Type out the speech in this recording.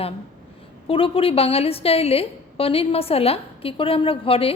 পুরোপুরি বাঙালি স্টাইলে পনির মশলা কী করে আমরা ঘরে।